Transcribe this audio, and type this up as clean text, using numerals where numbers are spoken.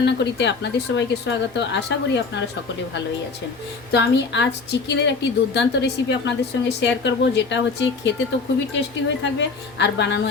রান্না করিতে আপনাদের সবাইকে স্বাগত। আশা করি আপনারা সকলে ভালোই আছেন। তো আমি আজ চিকেনের একটি দুর্দান্ত রেসিপি আপনাদের সঙ্গে শেয়ার করব, যেটা হচ্ছে খেতে তো খুবই টেস্টি হয়ে থাকবে আর বানানো।